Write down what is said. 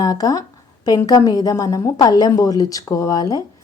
పెంక మీద మనము పళ్ళెం బోర్లిచ్చుకోవాలి.